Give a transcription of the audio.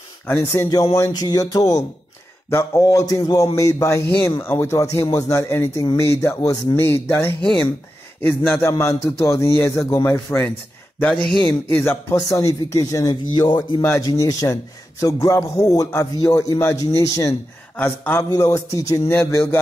And in St. John 1:3, you're told that all things were made by him, and without him was not anything made that was made. That him is not a man 2,000 years ago, my friends. That him is a personification of your imagination. So grab hold of your imagination. As Avila was teaching Neville.